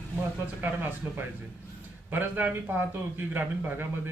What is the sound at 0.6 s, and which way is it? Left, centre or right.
Speech, right.